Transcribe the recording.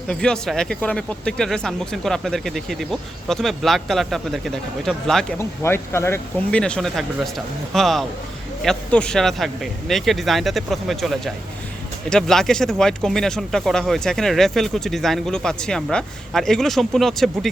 তো ভিউয়ার্সরা, এক এক করে আমি প্রত্যেকটা ড্রেস আনবক্সিং করে আপনাদেরকে দেখিয়ে দিব। প্রথমে ব্ল্যাক কালারটা আপনাদেরকে দেখাবো। এটা ব্ল্যাক এবং হোয়াইট কালারের কম্বিনেশনে থাকবে ড্রেসটা। ওয়াও, এত সেরা থাকবে। নেকের ডিজাইনটাতে প্রথমে চলে যায়। এটা ব্ল্যাকের সাথে হোয়াইট কম্বিনেশনটা করা হয়েছে। এখানে রেফেল কুচি ডিজাইনগুলো পাচ্ছি আমরা। আর এগুলো সম্পূর্ণ হচ্ছে বুটিক।